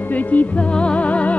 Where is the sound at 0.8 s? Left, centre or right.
Left.